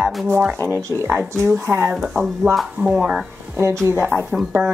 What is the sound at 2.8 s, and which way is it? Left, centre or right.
Speech, centre.